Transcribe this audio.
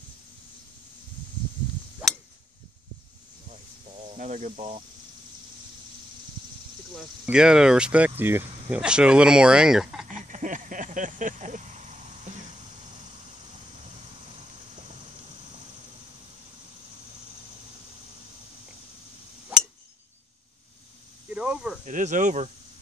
Nice ball. Another good ball. You got to respect you. You'll show a little more anger. Get over. It is over.